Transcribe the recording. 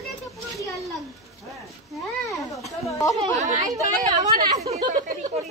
হ্যাঁ।